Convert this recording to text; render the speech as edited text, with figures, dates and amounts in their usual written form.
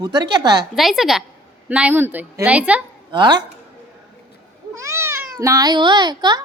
उतर की आता. जायचं का? नाही म्हणतोय. जायचं? आ? नाही होय का?